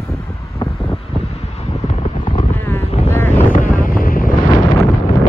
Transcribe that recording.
And there is a